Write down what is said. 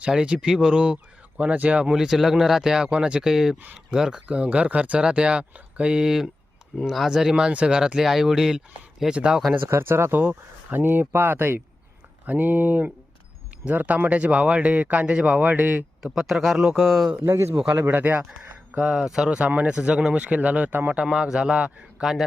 शाळेची फी भरू, कोणाच्या मुलीचे लग्न राहत्या, कोणाचे काही घर घर खर्च राहत्या, काही आजारी माणसं घरातले आईवडील याच्या दवाखान्याचा खर्च राहतो. आणि पाहताही आणि जर टमाट्याचे भाव वाढले, कांद्याचे भाव वाढले तर पत्रकार लोक लगेच भुकाला भिडत्या का सर्वसामान्याचं जगणं मुश्किल झालं, टमाटा महाग झाला, कांद्या.